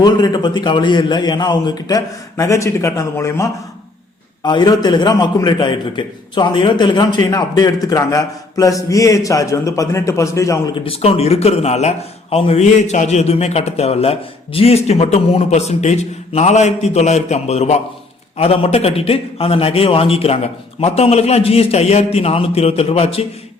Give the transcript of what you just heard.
Gold ரேட்டை பற்றி கவலையே இல்லை. ஏன்னா அவங்க கிட்ட நகைச்சீட்டு கட்டினது மூலயமா 27 கிராம் அக்குமுலேட் ஆகிட்டு இருக்கு. ஸோ அந்த 27 கிராம் செயினை அப்படியே எடுத்துக்கிறாங்க. Plus VA charge வந்து 18% அவங்களுக்கு டிஸ்கவுண்ட் இருக்கிறதுனால அவங்க விஏ சார்ஜ் எதுவுமே கட்ட தேவையில்ல. ஜிஎஸ்டி மட்டும் 3%, 4950 ரூபாய். அதை மட்டும் கட்டிட்டு அந்த நகையை வாங்கிக்கிறாங்க. மற்றவங்களுக்குலாம் ஜிஎஸ்டி 5427 ரூபாய் ஆச்சு.